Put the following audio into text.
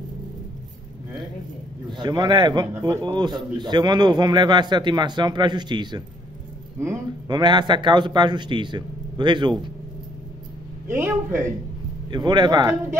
Né? Seu Mané, seu Manu, vamos levar essa intimação pra justiça. Hum? Vamos levar essa causa pra justiça. Eu resolvo. Eu, velho? Eu vou levar.